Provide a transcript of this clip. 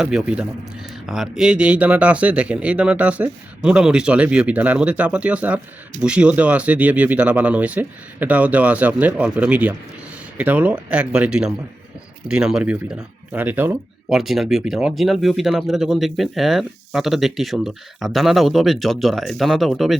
BOP দানা। আর এই যে এই দানাটা আছে দেখেন, এই দানাটা আছে মোটামুটি চলে বিওপি দানা। এর মধ্যে চাপাতিও আছে আর ভুসিও দেওয়া আছে, দিয়ে বিওপি দানা বানানো হয়েছে। এটাও দেওয়া আছে আপনার অল্প মিডিয়াম। এটা হলো একবারে 2 নাম্বার বিওপি দানা। আর এটা হলো অরিজিনাল বিওপি দানা। অরিজিনাল বিওপি দানা আপনারা যখন দেখবেন এর পাতাটা দেখতেই সুন্দর, আর দানাটা হতে হবে জর্জরা, এই দানাটা হতে হবে।